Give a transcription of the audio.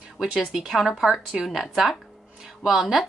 which is the counterpart to Netzach. While